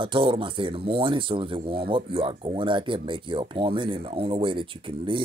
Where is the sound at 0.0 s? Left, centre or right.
Centre.